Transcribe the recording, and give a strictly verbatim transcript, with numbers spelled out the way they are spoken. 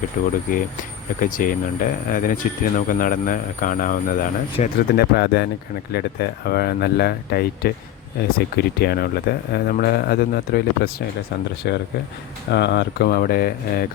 ഇട്ട് കൊടുക്കുകയും ഒക്കെ ചെയ്യുന്നുണ്ട്. അതിന് ചുറ്റിനും നമുക്ക് നടന്ന് കാണാവുന്നതാണ്. ക്ഷേത്രത്തിന്റെ പ്രാധാന്യം കണക്കിലെടുത്ത് അവ നല്ല ടൈറ്റ് സെക്യൂരിറ്റിയാണ് ഉള്ളത്. നമ്മൾ അതൊന്നും അത്ര വലിയ പ്രശ്നമില്ല സന്ദർശകർക്ക്. ആർക്കും അവിടെ.